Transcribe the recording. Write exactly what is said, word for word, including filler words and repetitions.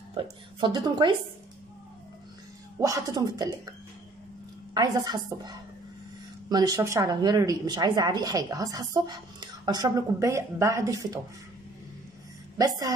طيب فضيتهم كويس وحطيتهم في التلاجة. عايزه اصحى الصبح ما نشربش على غيار الريق، مش عايزه على الريق حاجة، هصحى الصبح اشرب لي كوباية بعد الفطار بس.